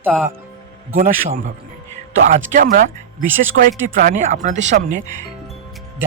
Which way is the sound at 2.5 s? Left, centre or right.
Right.